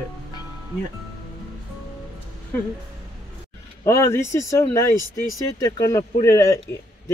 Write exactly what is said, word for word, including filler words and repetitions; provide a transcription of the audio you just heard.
Yeah. Oh, this is so nice. They said they're gonna put it.